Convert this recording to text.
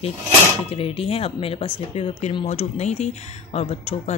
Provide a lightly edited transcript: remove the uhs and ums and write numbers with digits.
Cake ready है। अब मेरे पास व्हिपिंग क्रीम मौजूद नहीं थी और बच्चों का।